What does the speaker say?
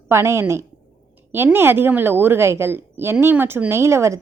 பனை எண்ணெய். எண்ணெய் அதிகமுள்ள ஊறுகாய்கள், எண்ணெய் மற்றும் நெய்யில் வறுத்த.